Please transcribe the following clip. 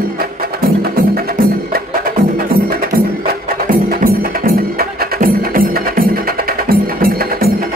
(no speech)